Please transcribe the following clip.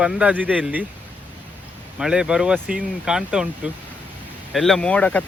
ಅಂದಾಜಿದೆ ಇಲ್ಲಿ ಮಳೆ ಬರುವ ಸೀನ್ ಕಾಣ್ತಾ ಉಂಟು. ಎಲ್ಲ ಮೋಡ.